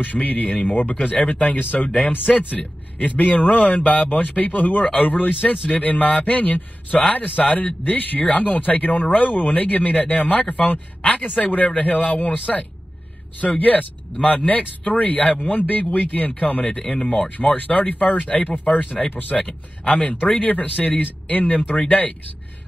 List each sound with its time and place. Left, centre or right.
0.0 s a man's voice: left
4.1 s speech: left
12.5 s speech: centre
13.4 s speech: left